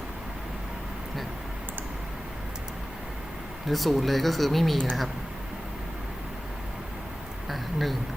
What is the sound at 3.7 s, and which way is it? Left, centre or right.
Speech, centre.